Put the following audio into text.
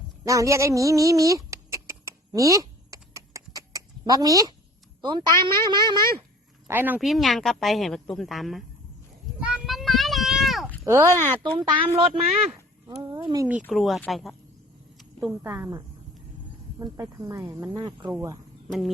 น่าเรียกไอ้หมีหมีหมี หมี บักหมี ตูมตามมามามาไปน้องพิมพ์ยางกลับไปให้บักตูมตามมา รถมันมาแล้ว เออน่ะตูมตามรถมาเอ้ยไม่มีกลัวไปครับ ตูมตามอ่ะ มันไปทำไมอ่ะมันน่ากลัวมันมี